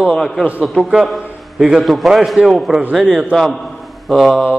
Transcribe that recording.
На кръста тука и като правиш тези упражнения там,